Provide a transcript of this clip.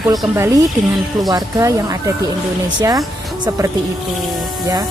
Kembali dengan keluarga yang ada di Indonesia seperti itu ya.